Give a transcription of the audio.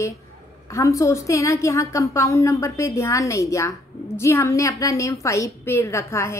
हम सोचते हैं ना कि हाँ कंपाउंड नंबर पे ध्यान नहीं दिया जी, हमने अपना नेम 5 पे रखा है।